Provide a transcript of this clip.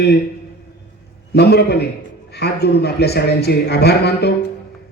नम्रपणे हात जोडून आपल्या सगळ्यांचे आभार मानतो.